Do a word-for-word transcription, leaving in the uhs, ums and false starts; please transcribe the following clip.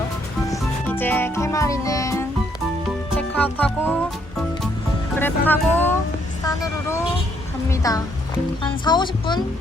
이제 케마리는 체크아웃하고 그랩 타고 사누르로 갑니다. 한 사, 오십 분?